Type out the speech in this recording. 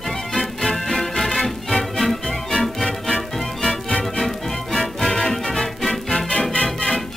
(no speech)